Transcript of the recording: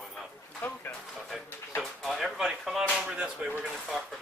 Going up. Okay. Okay, so everybody come on over this way. We're going to talk for